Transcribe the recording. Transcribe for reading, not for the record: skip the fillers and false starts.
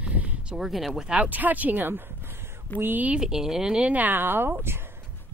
So we're gonna, without touching them, weave in and out.